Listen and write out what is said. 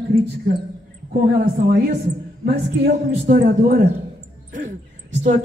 Crítica com relação a isso, mas que eu, como historiadora, estou aqui.